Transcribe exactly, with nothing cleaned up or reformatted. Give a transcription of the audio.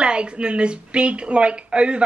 Legs and then this big like over.